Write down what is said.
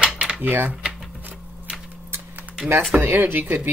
Yeah. Masculine energy could be